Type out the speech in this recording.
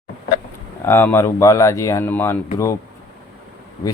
આ અમારું બાલાજી હનુમાન ગ્રુપ.